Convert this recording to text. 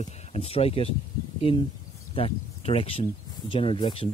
and strike it in that direction, the general direction.